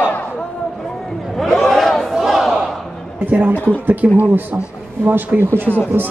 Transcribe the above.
Ранку таким голосом. Важко, я хочу запросити.